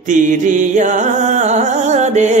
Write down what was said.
തിരിയാതെ.